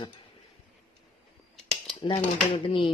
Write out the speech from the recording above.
ഇത് അങ്ങോട്ടും ഇങ്ങോട്ടും.